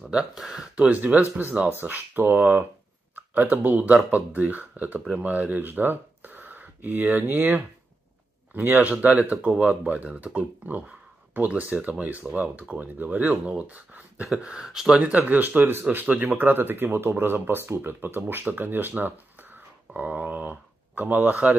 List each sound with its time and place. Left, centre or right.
0.4 s speech: centre
0.8 s speech: right
13.5 s speech: right
14.5 s speech: centre
15.2 s speech: right
20.0 s a sound: right
21.0 s speech: right